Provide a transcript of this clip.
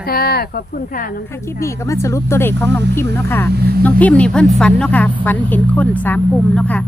ค่ะ ขอบคุณค่ะน้อง ค่ะคลิปนี้ก็มาสรุปตัวเลขของน้องพิมพ์เนาะค่ะ น้องพิมพ์นี่เพิ่นฝันเนาะค่ะ ฝันเห็นคนสามกลุ่มเนาะค่ะ